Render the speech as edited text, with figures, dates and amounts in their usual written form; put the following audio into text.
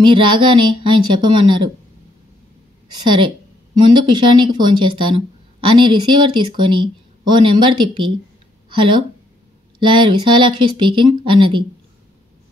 మీరు రాగానే ఆయన చెప్పమన్నారు. సరే, ముందు పిషానికి ఫోన్ చేస్తాను అని రిసీవర్ తీసుకొని ఓ నెంబర్ తిప్పి, hello, lawyer Vishalakshi speaking అన్నది.